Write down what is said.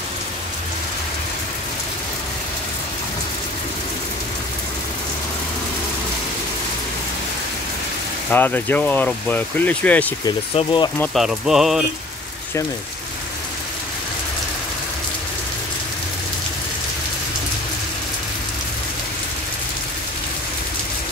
هذا جو أوروبا، كل شوية شكل، الصبح مطر، الظهر شمس.